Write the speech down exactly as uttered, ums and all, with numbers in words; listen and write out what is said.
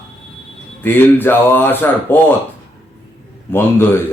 তেল যাওয়া আসার পথ বন্ধ হয়ে যায়।